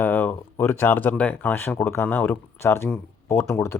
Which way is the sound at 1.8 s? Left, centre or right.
Left.